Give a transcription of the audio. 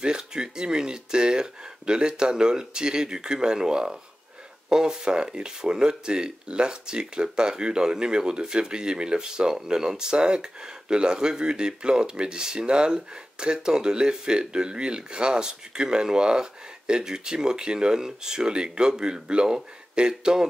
Vertus immunitaires de l'éthanol tiré du cumin noir. Enfin, il faut noter l'article paru dans le numéro de février 1995 de la Revue des plantes médicinales traitant de l'effet de l'huile grasse du cumin noir et du thymoquinone sur les globules blancs et tant